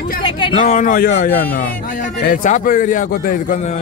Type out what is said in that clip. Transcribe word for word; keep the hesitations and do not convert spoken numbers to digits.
No, no, yo, yo no. El sapo yo quería cuando.